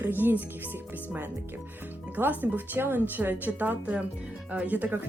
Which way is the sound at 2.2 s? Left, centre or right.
Right.